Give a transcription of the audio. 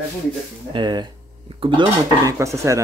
É bonito assim, né? É. E combinou muito também com essa cerâmica.